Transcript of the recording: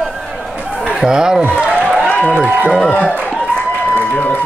Got him. There we go.